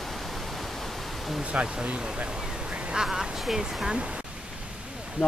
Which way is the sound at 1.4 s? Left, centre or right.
Right.